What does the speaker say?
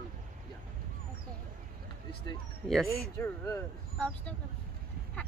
Yeah. Okay. Stay Yes. Dangerous. I'm still gonna.